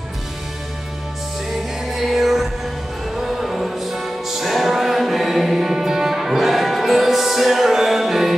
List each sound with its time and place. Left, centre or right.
1.9 s music: centre